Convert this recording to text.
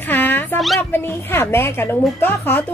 คะสำหรับวันนี้ค่ะแม่กับน้องมุกก็ขอตัว